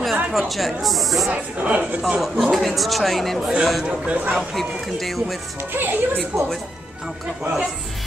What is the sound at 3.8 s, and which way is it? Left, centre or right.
Speech, right.